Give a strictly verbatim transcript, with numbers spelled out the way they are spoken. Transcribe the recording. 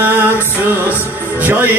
Gamsiz.